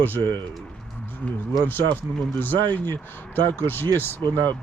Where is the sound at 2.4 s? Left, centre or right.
Left.